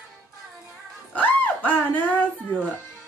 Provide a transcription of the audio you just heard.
Ah, panas gila.